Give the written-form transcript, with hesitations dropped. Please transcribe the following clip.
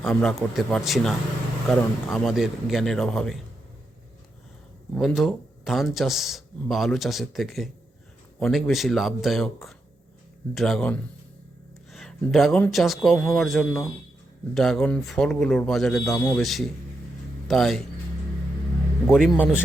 আমরা করতে পারছি না, কারণ আমাদের জ্ঞানের অভাবে। বন্ধু, ধান চাষ বা আলু চাষের থেকে অনেক বেশি লাভদায়ক ড্রাগন। ড্রাগন চাষ কম হওয়ার জন্য ড্রাগন ফলগুলোর বাজারে দামও বেশি, তাই গরিব মানুষের।